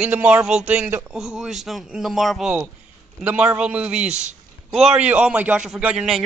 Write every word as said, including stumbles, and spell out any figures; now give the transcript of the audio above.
In the Marvel thing, the, who is the, in the Marvel? The Marvel movies. Who are you? Oh my gosh, I forgot your name.